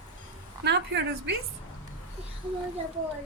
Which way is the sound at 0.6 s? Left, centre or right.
Right.